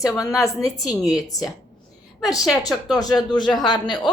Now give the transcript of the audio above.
Вона знецінюється. Вершечок теж дуже гарний.